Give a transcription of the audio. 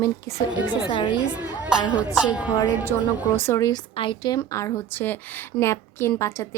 কিছু অ্যাক্সেসরিজ আর হচ্ছে ঘরের জন্য গ্রোসারিজ আইটেম আর হচ্ছে ন্যাপকিন বাচ্চাদের।